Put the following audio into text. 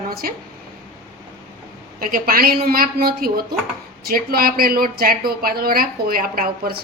છે, કારણ કે પાણીનું માપ નથી હોતું. જેટલો આપણે લોટ જાડો પાતળો રાખવો હોય આપણા ઉપર છે.